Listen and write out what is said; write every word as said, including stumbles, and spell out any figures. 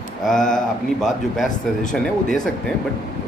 आ, अपनी बात जो बेस्ट सजेशन है वो दे सकते हैं, बट।